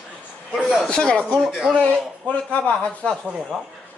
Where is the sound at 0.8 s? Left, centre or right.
Centre.